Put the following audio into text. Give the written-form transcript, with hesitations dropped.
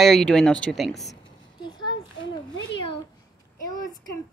Why are you doing those two things? Because in a video, it was